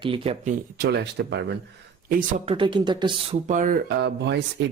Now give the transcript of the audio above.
ক্লিকে আপনি চলে আসতে পারবেন। এই সফটওয়্যারটা কিন্তু একটা সুপার ভয়েস।